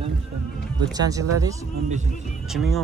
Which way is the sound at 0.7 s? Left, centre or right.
Centre.